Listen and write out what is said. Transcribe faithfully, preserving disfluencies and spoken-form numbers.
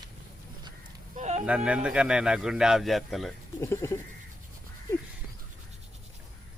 నన్ను ఎందుకన్నా నా గుండె ఆఫ్ చేస్తాను.